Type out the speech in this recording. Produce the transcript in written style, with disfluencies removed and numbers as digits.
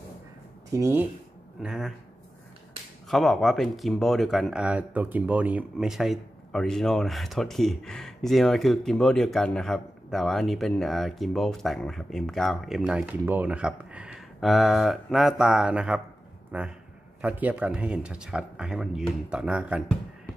ทีนี้นะ เขาบอกว่าเป็น gimbal เดียวกันตัว gimbal นี้ไม่ใช่ original นะ โทษที จริงๆมันคือ gimbal เดียวกันนะครับ แต่ว่าอันนี้เป็น gimbal แต่งนะครับ M9 M9 gimbal นะครับ หน้าตานะครับนะถ้าเทียบกันให้เห็นชัดๆให้มันยืนต่อหน้ากัน